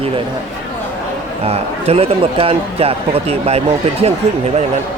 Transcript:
เลยนะฮะ จะเลยกำหนดการจากปกติบ่ายโมงเป็นเที่ยงครึ่งเห็นว่าอย่างนั้น